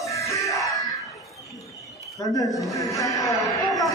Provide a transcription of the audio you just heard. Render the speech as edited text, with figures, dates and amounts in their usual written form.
担任是。